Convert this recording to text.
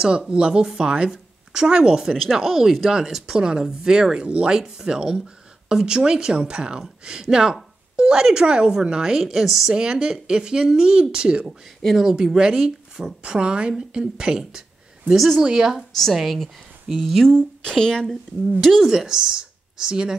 A level 5 drywall finish. Now, all we've done is put on a very light film of joint compound. Now, let it dry overnight and sand it if you need to, and it'll be ready for prime and paint. This is Leah saying, you can do this. See you next